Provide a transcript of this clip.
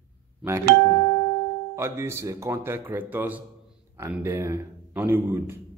My people, all these content creators and Nollywood.